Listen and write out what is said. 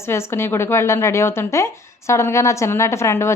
వేసుకుని గుడికి వెళ్ళడానికి రెడీ అవుతుంటే సడన్గా నా చిన్ననాటి ఫ్రెండ్.